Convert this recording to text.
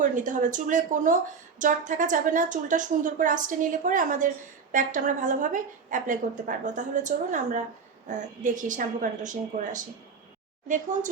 করে নিতে হবে। চুলে কোনো জট থাকা যাবে না। চুলটা সুন্দর করে আঁচড়ে নিলে পরে আমাদের প্যাকটা আমরা ভালোভাবে অ্যাপ্লাই করতে পারবো। তাহলে চলুন আমরা দেখি শ্যাম্পু কন্ডিশনিং করে আসি। দেখুন।